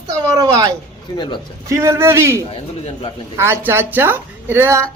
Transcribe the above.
বড় ভাই। ফিমেল বাচ্চা। Female baby. Andalusian blood line থেকে। আচ্ছা, এটা।